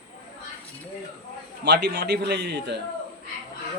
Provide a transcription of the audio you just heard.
মাটি মাটি ফেলেছে যেটা।